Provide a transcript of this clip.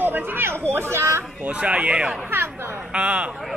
我们今天有活虾，活虾也有。烫的。啊。